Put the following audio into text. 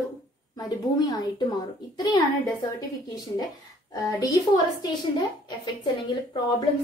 മരുഭൂമിയായിട്ട് മാറും. ഇത്രയാണ് ഡെസേർട്ടിഫിക്കേഷന്റെ, ഡീഫോറസ്റ്റേഷന്റെ എഫക്ട്സ് അല്ലെങ്കിൽ പ്രോബ്ലംസ്.